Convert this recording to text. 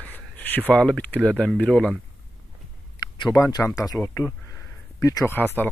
Şifalı bitkilerden biri olan çoban çantası otu birçok hastalık.